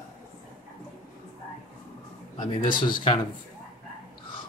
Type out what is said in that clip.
I mean, this was kind of